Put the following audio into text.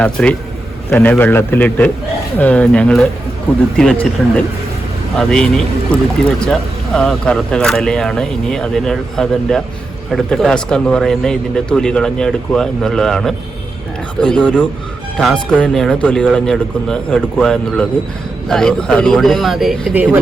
രാത്രി തന്നെ വെള്ളത്തിലിട്ട് ഞങ്ങൾ കുതിർത്തി വെച്ചിട്ടുണ്ട്. അത് ഇനി കുതിർത്തി വെച്ച കറുത്ത കടലയാണ്. ഇനി അതിന്റെ അടുത്ത ടാസ്ക് എന്ന് പറയുന്നത് ഇതിന്റെ തൊലി കളഞ്ഞെടുക്കുക എന്നുള്ളതാണ്. അപ്പോൾ ഇതൊരു ടാസ്ക് തന്നെയാണ് തൊലി കളഞ്ഞെടുക്കുക എന്നുള്ളത്. അതുകൊണ്ട്.